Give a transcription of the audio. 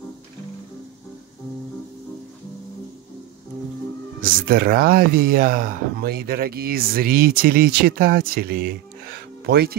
Здравия, мои дорогие зрители и читатели!